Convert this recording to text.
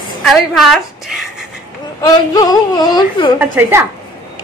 আমি ফার্স্ট। আচ্ছা, এটা।